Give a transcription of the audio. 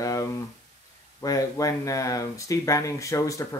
When Steve Banning shows the